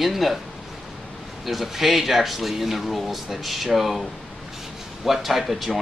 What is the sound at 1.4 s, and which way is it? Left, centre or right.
Speech, centre.